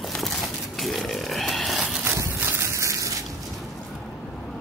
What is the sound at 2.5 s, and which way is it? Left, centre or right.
Rain, right.